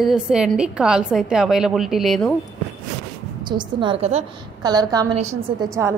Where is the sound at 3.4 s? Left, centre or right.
Centre.